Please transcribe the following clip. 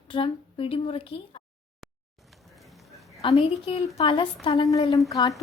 Trump പിടിമുറുക്കി. അമേരിക്കയിൽ പല സ്ഥലങ്ങളിലും.